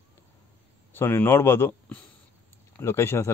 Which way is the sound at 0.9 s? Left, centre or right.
Left.